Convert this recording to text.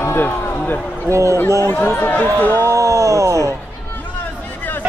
안돼, 안돼. 와, 와, 저거 와. 그렇지.